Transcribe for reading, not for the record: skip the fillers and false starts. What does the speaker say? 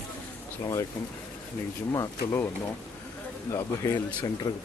அஸ்ஸலாமு அலைக்கும். இன்றைக்கி ஜும்மா தொழ வந்தோம். இந்த அபுஹேல் சென்டருக்கு.